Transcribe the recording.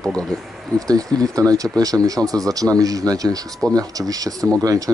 Pogody. I w tej chwili, w te najcieplejsze miesiące zaczynam jeździć w najcieńszych spodniach, oczywiście z tym ograniczeniem,